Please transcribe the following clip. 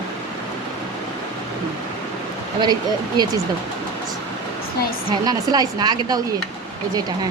এবার ইয়ে চিজ দাও। স্লাইস। হ্যাঁ, না না, স্লাইস না, আগে দাও ইয়ে, এই যে এটা, হ্যাঁ।